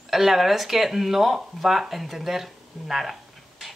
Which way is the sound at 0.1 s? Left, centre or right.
Centre.